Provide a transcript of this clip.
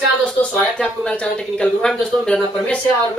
नमस्कार दोस्तों, स्वागत है आपको मेरे चैनल टेक्निकल गुरु में। दोस्तों मेरा नाम परमेश है और।